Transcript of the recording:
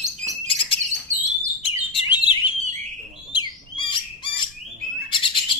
(no speech)